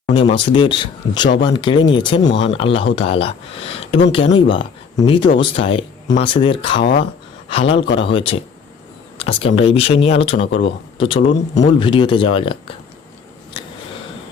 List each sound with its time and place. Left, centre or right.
0.0 s a man's voice: left